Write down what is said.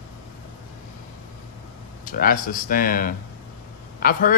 So that's the stand. I've heard.